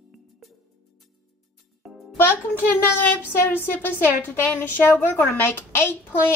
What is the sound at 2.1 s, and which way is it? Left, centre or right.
Speech, left.